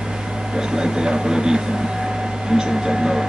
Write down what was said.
Just like the Apple of Eden, ancient technology.